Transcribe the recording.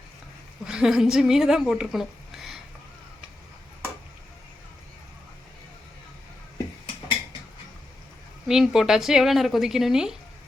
ஒரு 5 மீன் தான் போட்டிருக்கணும். மீன் போட்டாச்சு. எவ்வளோ நேரம் கொதிக்கணும் நீ?